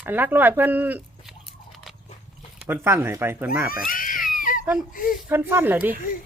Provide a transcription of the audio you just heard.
อันหลักร้อยเพิ่น เพิ่นฟันให้ไปเพิ่นมาไป เพิ่นฟันเหรอดิ